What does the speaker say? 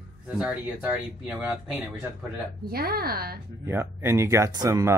It's already, you know, we don't have to paint it. We just have to put it up. Yeah. Yeah, and you got some